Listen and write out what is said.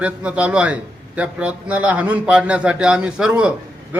प्रयत्न चालू आहे. त्या प्रयत्नाला हाणून पाडण्यासाठी आम्ही सर्व.